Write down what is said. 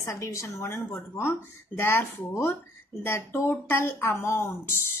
Subdivision ஒன்னு போட்டுப்போம். Therefore the total amount.